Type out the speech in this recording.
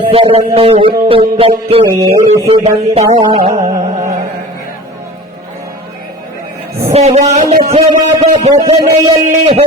ಹೆಸರನ್ನು ಉತ್ತುಂಗಕ್ಕೆ ಏರಿಸಿದಂತ ಸವಾಲ ಜವಾಬ ಭಜನೆಯಲ್ಲಿ.